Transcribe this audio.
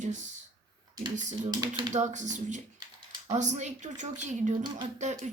Gibi hissediyorum. Bu tur daha kısa sürecek. Aslında ilk tur çok iyi gidiyordum. Hatta